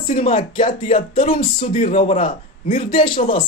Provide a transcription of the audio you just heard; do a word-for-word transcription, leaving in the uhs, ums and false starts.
Cinema ಖ್ಯಾತಿಯ ತರುಣ್ ಸುಧೀರ್ ಅವರ ನಿರ್ದೇಶನದ.